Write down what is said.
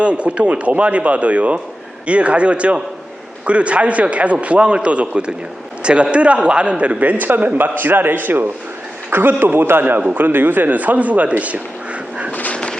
고통을 더 많이 받아요. 이해 가시겠죠? 그리고 자유씨가 계속 부항을 떠줬거든요. 제가 뜨라고 하는 대로 맨 처음엔 막 지랄했쇼. 그것도 못하냐고. 그런데 요새는 선수가 되시오.